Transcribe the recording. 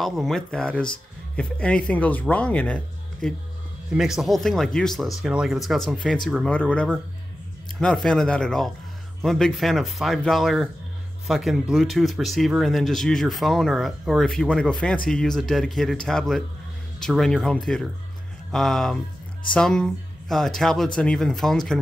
Problem with that is if anything goes wrong in it, it makes the whole thing like useless. You know, like if it's got some fancy remote or whatever. I'm not a fan of that at all. I'm a big fan of $5 fucking Bluetooth receiver and then just use your phone, or if you want to go fancy, use a dedicated tablet to run your home theater. Some tablets and even phones can